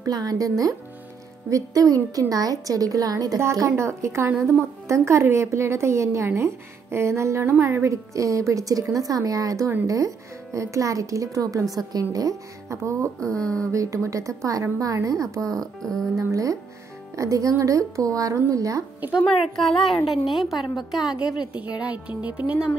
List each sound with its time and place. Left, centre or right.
0.0 s a woman's voice: right
3.5 s a woman's voice: right
13.4 s speech: centre
13.7 s a woman's voice: right
15.5 s speech: centre
16.2 s a woman's voice: right
19.2 s a woman's voice: centre
21.8 s speech: centre